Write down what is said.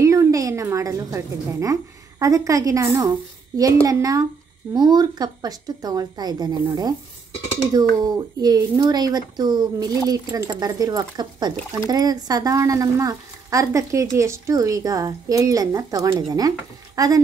ಎಳ್ಳುಂಡೆಯನ್ನು ಮಾಡಲು ಹೊರಟಿದ್ದೇನೆ. ಅದಕ್ಕಾಗಿ ನಾನು ಎಳ್ಳನ್ನು 3 ಕಪ್ಪಷ್ಟು ತಗೊಳ್ತಾ ಇದ್ದೇನೆ ನೋಡಿ. ಇದು 250 ಮಿಲಿಲೀಟ್ರ್ ಅಂತ ಬರೆದಿರುವ ಕಪ್ಪದು, ಅಂದರೆ ಸಾಧಾರಣ ನಮ್ಮ ಅರ್ಧ kgಯಷ್ಟು ಈಗ ಎಳ್ಳನ್ನು ತಗೊಂಡಿದ್ದೇನೆ. ಅದನ್ನು.